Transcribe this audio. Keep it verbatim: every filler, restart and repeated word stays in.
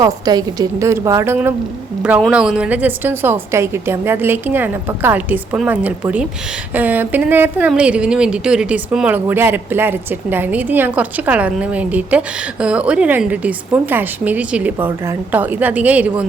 സോഫ്റ്റായി കിട്ടിയിട്ടുണ്ട്. ഒരുപാട് അങ്ങനെ ബ്രൗൺ ആവുമെന്ന് വേണ്ട, ജസ്റ്റ് ഒന്ന് സോഫ്റ്റായി കിട്ടിയാൽ മതി. അതിലേക്ക് ഞാനപ്പോൾ കാൽ ടീസ്പൂൺ മഞ്ഞൾപ്പൊടിയും പിന്നെ നേരത്തെ നമ്മൾ എരിവിന് വേണ്ടിയിട്ട് ഒരു ടീസ്പൂൺ മുളക് പൊടി അരപ്പിൽ അരച്ചിട്ടുണ്ടായിരുന്നു. ഇത് ഞാൻ കുറച്ച് കളറിന് വേണ്ടിയിട്ട് ഒരു രണ്ട് ടീസ്പൂൺ കാശ്മീരി ചില്ലി പൗഡറാണ് കേട്ടോ. ഇത് അധികം എരിവൊന്നും.